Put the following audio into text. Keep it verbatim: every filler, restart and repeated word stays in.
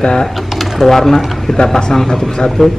Kita berwarna, kita pasang satu persatu.